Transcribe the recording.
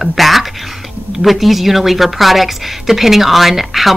Back with these Unilever products, depending on how